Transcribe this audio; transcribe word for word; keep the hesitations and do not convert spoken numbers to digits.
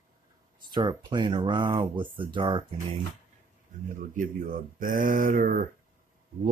Start playing around with the darkening, and it'll give you a better